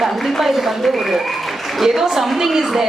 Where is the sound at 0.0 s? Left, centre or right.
Centre.